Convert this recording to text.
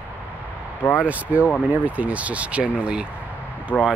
Brighter spill. I mean, everything is just generally brighter.